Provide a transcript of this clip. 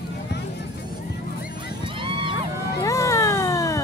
Yeah.